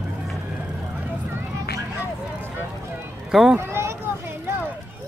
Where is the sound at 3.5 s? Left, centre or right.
Right.